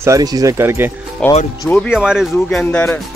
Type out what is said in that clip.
सारी चीज़ें करके। और जो भी हमारे ज़ू के अंदर।